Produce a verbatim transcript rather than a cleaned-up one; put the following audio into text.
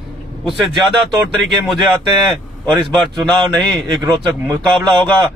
उससे ज्यादा तौर तरीके मुझे आते हैं और इस बार चुनाव नहीं, एक रोचक मुकाबला होगा।